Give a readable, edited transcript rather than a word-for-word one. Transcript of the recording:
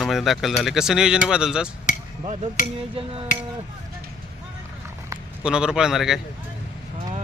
मध्ये दाखल झाले. कसं नियोजन आहे बादलचाच? बादलचं नियोजन. कोणाबरोबर पळणार आहे काय? हा.